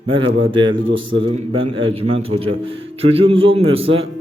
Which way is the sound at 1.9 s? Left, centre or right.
Right.